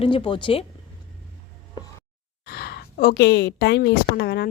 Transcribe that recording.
பிரிஞ்சு போச்சு. Okay, time waste பண்ண வேணாம்னு.